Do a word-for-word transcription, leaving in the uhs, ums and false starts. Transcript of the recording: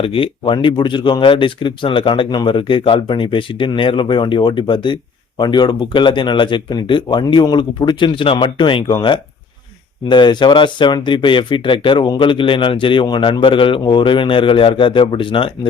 இருக்குது. வண்டி பிடிச்சிருக்கவங்க டிஸ்கிரிப்ஷனில் கான்டாக்ட் நம்பர் இருக்குது. கால் பண்ணி பேசிட்டு நேரில் போய் வண்டியை ஓட்டி பார்த்து வண்டியோட புக் எல்லாத்தையும் நல்லா செக் பண்ணிவிட்டு வண்டி உங்களுக்கு பிடிச்சிருந்துச்சுன்னா மட்டும் வாங்கிக்கோங்க. இந்த செவராஜ் seven three five F E tractor உங்களுக்கு இல்லைனாலும் சரி, உங்கள் நண்பர்கள், உங்கள் உறவினர்கள் யாருக்காவது தேவைப்பட்டுச்சுன்னா இந்த.